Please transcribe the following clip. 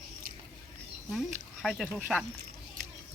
খাইতে খুব স্বাদ।